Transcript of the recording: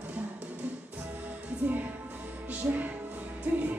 Где же ты?